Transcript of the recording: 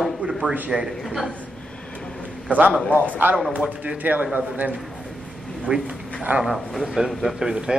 Would appreciate it, please. Because I'm at a loss. I don't know what to do, tell him other than I don't know. I just said it's up to the town.